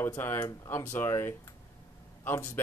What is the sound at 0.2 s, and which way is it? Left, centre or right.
Speech, left.